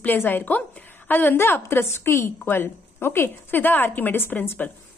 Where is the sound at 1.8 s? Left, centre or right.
Left.